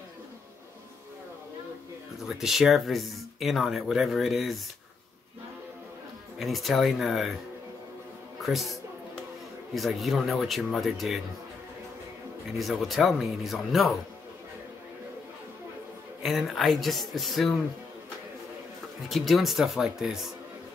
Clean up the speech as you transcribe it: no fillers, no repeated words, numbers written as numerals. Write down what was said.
Like the sheriff is in on it, whatever it is. And he's telling Chris, he's like, you don't know what your mother did. And he's like, well, tell me. And he's all, no. And I just assume they keep doing stuff like this.